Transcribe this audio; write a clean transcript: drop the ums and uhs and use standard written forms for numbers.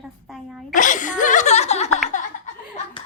들었어요.